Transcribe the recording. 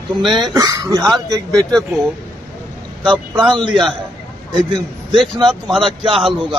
तुमने बिहार के एक बेटे को का प्राण लिया है, एक दिन देखना तुम्हारा क्या हाल होगा।